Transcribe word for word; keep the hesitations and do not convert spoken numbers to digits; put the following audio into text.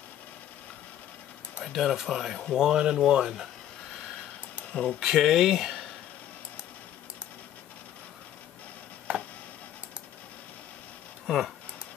Identify one and one. Okay. Huh.